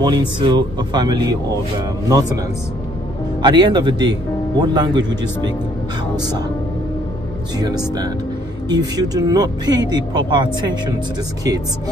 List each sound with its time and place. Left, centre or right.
0.0 s speech: centre
3.4 s speech: centre
7.5 s speech: centre